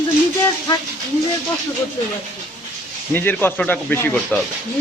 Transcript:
কিন্তু নিজের কষ্ট করতে পারছি। নিজের কষ্টটা খুব বেশি করতে হবে।